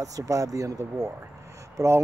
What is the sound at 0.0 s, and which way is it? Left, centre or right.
Speech, right.